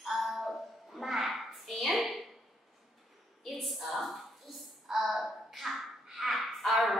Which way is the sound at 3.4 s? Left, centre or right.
Centre.